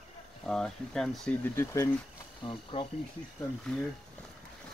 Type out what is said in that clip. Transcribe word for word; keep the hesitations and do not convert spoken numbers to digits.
Uh, you can see the different uh, cropping system here.